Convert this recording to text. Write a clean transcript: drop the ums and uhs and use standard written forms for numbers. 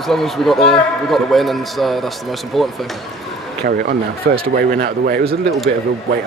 As long as we got the win, and that's the most important thing. Carry it on now. First away win out of the way. It was a little bit of a weight.